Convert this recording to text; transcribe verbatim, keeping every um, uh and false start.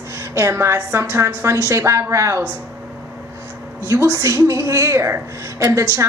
and my sometimes funny shaped eyebrows. You will see me here. And the challenge.